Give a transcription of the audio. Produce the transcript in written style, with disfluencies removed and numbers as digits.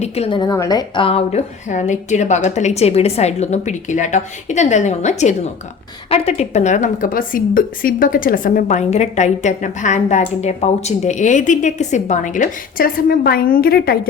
ഒരിക്കലും തന്നെ നമ്മുടെ ആ ഒരു നെറ്റിയുടെ ഭാഗത്ത് അല്ലെങ്കിൽ ചെവിയുടെ സൈഡിലൊന്നും പിടിക്കില്ല കേട്ടോ. ഇതെന്തായാലും നിങ്ങളൊന്ന് ചെയ്ത് നോക്കുക. അടുത്ത ടിപ്പ് എന്ന് പറയുന്നത് നമുക്കിപ്പോൾ സിബൊക്കെ ചില സമയം ഭയങ്കര ടൈറ്റായിട്ട്, ഹാൻഡ് ബാഗിന്റെ പൗച്ചിന്റെ ഏതിന്റെയൊക്കെ സിബാണെങ്കിലും ചില സമയം ഭയങ്കര ടൈറ്റ്.